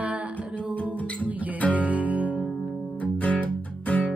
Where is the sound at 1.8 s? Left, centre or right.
Right.